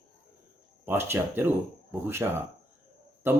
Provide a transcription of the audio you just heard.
ಪಾಶ್ಚಾತ್ಯರು ಬಹುಶಃ ತಮ್ಮ.